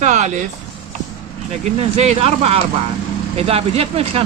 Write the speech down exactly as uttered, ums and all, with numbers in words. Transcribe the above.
الثالث إحنا قلنا نزيد أربعة أربعة، إذا بديت من خمسة.